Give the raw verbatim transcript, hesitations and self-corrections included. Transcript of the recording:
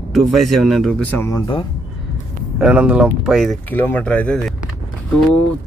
Two five seven nine rupees amount. రెండు వందల ముప్పై ఐదు కిలోమీటర్ అయితే టూ.